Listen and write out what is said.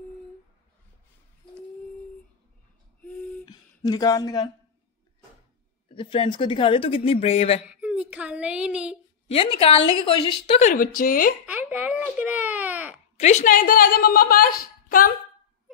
निकाल निकाल, फ्रेंड्स को दिखा दे तो कितनी ब्रेव है। निकालना ही नहीं। ये निकालने की कोशिश तो कर बच्चे। डर लग रहा है। कृष्णा इधर आजा मम्मा पास, कम।